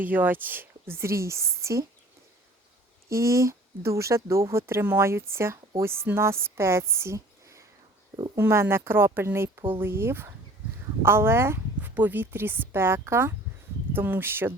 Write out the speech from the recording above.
Стоять в зрізці і дуже довго тримаються ось на спеці. У мене крапельний полив, але в повітрі спека, тому що